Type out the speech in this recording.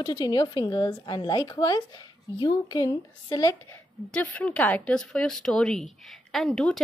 Put it in your fingers, and likewise you can select different characters for your story and do.